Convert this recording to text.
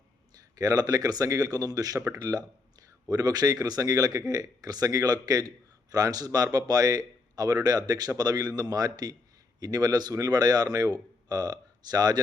കേരളത്തിലെ ക്രിസംഗികൾക്കൊന്നും ഇത് ഇഷ്ടപ്പെട്ടിട്ടില്ല. ഒരുപക്ഷെ ഈ ക്രിസംഗികളൊക്കെ ഫ്രാൻസിസ് മാർപ്പാപ്പായെ അവരുടെ അധ്യക്ഷ പദവിയിൽ നിന്ന് മാറ്റി ഇനി വല്ല സുനിൽ വടയാറിനെയോ ഷാജൻ.